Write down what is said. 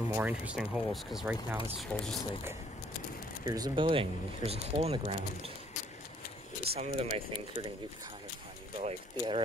More interesting holes, because right now it's all just like, here's a building, here's a hole in the ground. Some of them I think are going to be kind of funny, but like the